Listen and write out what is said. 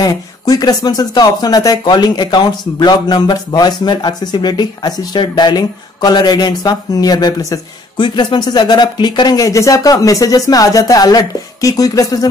हैं। Quick responses का option आता है calling accounts, block numbers, voice mail, accessibility, assisted dialling, caller ID and spam, nearby places. Quick responses अगर आप click करेंगे, जैसे आपका मैसेजेस में आ जाता है अलर्ट कि क्विक रेस्पॉन्स।